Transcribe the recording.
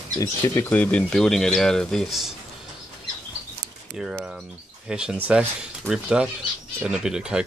He's typically been building it out of this. Your hessian sack ripped up and a bit of